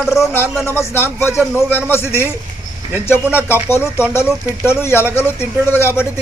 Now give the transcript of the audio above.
అంటారు non venomous, non poison, no venomous. ఇది ఎంచపున కప్పలు, తొండలు, పిట్టలు, ఎలకలు తింటుండదు కాబట్టి.